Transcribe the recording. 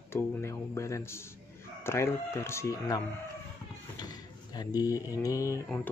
New Balance Trail versi 6. Jadi ini untuk